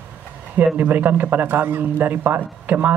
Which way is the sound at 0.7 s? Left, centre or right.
Right.